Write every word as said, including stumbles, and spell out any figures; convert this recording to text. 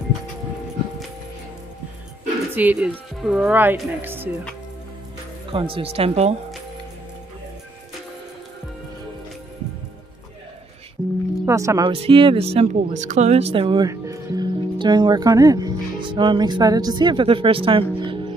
You can see it is right next to Khonsu's temple. Last time I was here, this temple was closed. They were doing work on it, so I'm excited to see it for the first time.